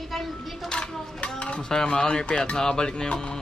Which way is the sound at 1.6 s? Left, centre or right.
Centre.